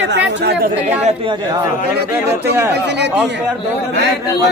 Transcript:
पैर छूने को तैयार हैं। और पैर धो।